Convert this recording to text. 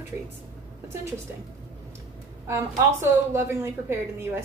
Treats. That's interesting. Also lovingly prepared in the USA.